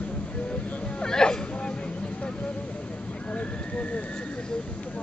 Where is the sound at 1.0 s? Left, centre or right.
Centre.